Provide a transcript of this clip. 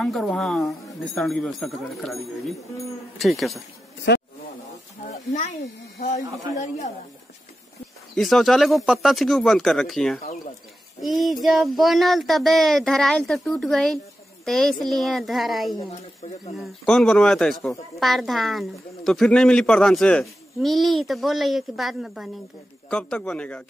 कर वहाँ निस्तारण की व्यवस्था करा दी जाएगी। ठीक है सर। इस शौचालय को पत्ता से क्यों बंद कर रखी है? ई जब बनल तबे धराइल तो टूट गई, तो इसलिए धराई है। कौन बनवाया था इसको? प्रधान। तो फिर नहीं मिली प्रधान से? मिली तो बोल रही है कि बाद में बनेगा। कब तक बनेगा?